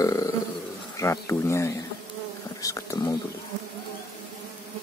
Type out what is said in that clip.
ratunya ya, harus ketemu dulu.